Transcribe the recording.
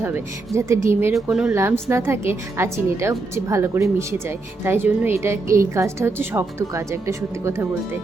হবে, যাতে ডিমেরও কোনো লাম্পস না থাকে আর চিনিটাও ভালো করে মিশে যায়। তাই জন্য এই কাজটা হচ্ছে শক্ত কাজ একটা, সত্যি কথা বলতে।